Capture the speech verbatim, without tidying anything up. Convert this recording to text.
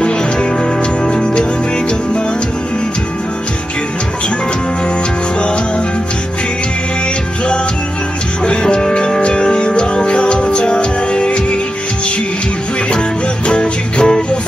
เราคงต้องเดินไปกับมัน เก็บทุกความผิดพลั้งเป็นคำเตือนให้เราเข้าใจ ชีวิตเริ่มต้นที่คำว่า